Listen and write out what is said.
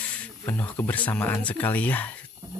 Penuh kebersamaan sekali ya.